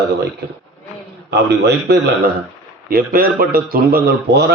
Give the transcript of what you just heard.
வைக்கணும். அப்படி வைப்பீர்களானா எப்பேற்பட்ட துன்பங்கள் போரா.